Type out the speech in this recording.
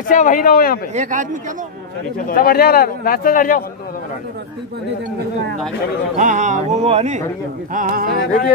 वही रहो यहाँ पे। एक आदमी चलो सब हट जाओ, रास्ते से हट जाओ। हाँ, वो है नहीं। हाँ।